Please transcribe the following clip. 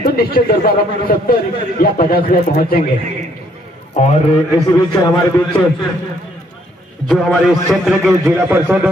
तो निश्चित तौर पर हम 70 या 50 में पहुंचेंगे। और इस बीच हमारे बीच जो हमारे इस क्षेत्र के जिला परिषद।